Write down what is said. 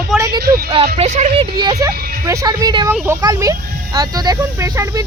ওপরে কিন্তু pressure meet দিয়েছে, প্রেশার মিট এবং ভোকাল মিট। তো দেখুন প্রেশার মিট।